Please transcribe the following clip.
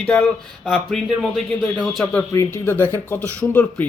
Digital প্রিন্টের মধ্যে কিন্তু এটা হচ্ছে আপনার প্রিন্টিংটা দেখেন কত সুন্দর প্রিন্ট।